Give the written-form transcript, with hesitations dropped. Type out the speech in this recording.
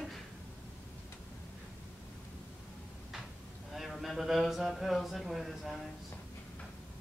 I remember those are pearls that were his eyes.